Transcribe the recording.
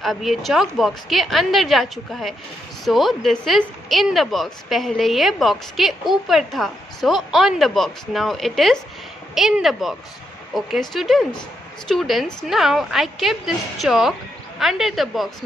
अब ये chalk box के अंदर जा चुका है। So this is in the box. पहले ये बॉक्स के ऊपर था, so on the box. Now it is in the box. Okay students, now I kept this chalk under the box.